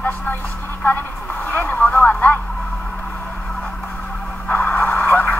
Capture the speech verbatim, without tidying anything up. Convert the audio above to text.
私の石切金光に切れぬものはない。